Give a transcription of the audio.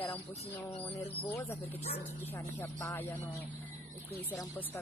Era un pochino nervosa perché ci sono tutti i cani che abbaiano e quindi si era un po' spaventata.